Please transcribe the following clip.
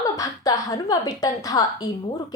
ಭಕ್ತ ಹನುಮ ಬಿಟ್ಟಂತಹ ಈ ಮೂರು.